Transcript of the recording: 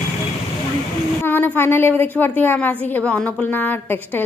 ମାନେ ଫାଇନାଲି ଏବେ ଦେଖିପାରୁଥିବେ, ଆମେ ଆସିକି ଏବେ ଅନ୍ନପୂର୍ଣ୍ଣା ଟେକ୍ସଟାଇଲ୍।